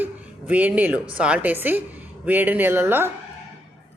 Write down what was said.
వేడి నీళ్ళు సాల్ట్ వేసి వేడి నీళ్ళల్లో.